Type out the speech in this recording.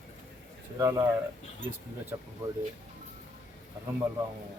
Chirala డిఎస్పీగా చెప్పబడే Karanam Balaram.